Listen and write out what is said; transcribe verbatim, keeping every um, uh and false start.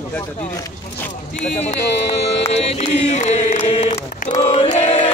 Tire, tire, ole.